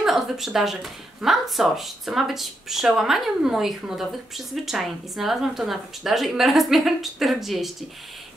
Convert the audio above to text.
Od wyprzedaży. Mam coś, co ma być przełamaniem moich modowych przyzwyczajeń i znalazłam to na wyprzedaży i ma rozmiar 40.